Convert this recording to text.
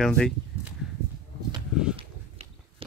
Thì.